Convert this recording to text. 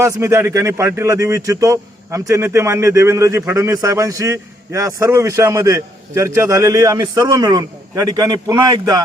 मी त्या ठिकाणी पार्टीला देऊ इच्छितो. आमचे नेते माननीय देवेंद्रजी फडणवीस साहेबांशी या सर्व विषयामध्ये चर्चा झालेली. आम्ही सर्व मिळून या ठिकाणी पुन्हा एकदा.